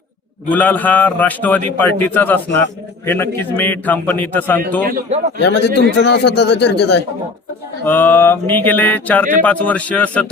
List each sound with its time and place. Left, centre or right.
0.5 s a man's voice: centre
4.9 s speech: right
5.4 s speech: left
7.9 s a man's voice: centre